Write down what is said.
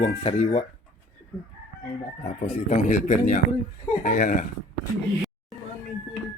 Sariwa. Tapos itong helper niya. Ayan.